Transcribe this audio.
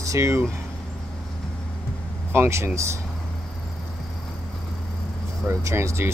Two functions for the transducer.